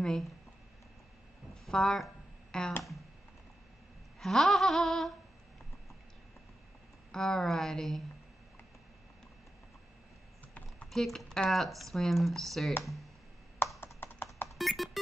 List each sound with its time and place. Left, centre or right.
0.0 s speech: centre
1.7 s speech: centre
4.2 s speech: centre
7.1 s speech: centre
10.9 s speech: centre
13.9 s a sound: left
14.6 s a sound: centre